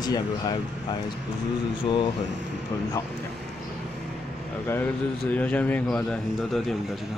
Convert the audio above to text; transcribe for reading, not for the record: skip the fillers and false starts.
气还不是说很好这样。该就是有相片可发展很多的点，我们的。